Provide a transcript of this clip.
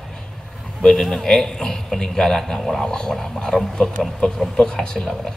Bâdâ neng è peninggalanna ulama-ulama, rembhâk, rembhâk, rembhâk hasil la.